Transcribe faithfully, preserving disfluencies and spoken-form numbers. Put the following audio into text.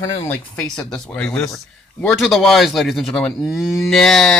Turn it and like face it this way. or whatever. Like this? Word to the wise, ladies and gentlemen.